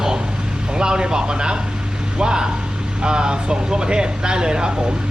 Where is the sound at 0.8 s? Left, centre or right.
Centre.